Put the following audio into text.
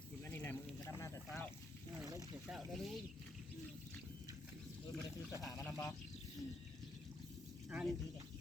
กินอันนี้แหละ มื้ออื่นก็ดำนาแต่เช้า เออ ลงแต่เช้าได้ลุย เออ บ่ได้ซื้อเสื้อผ้ามานำบ่ อัน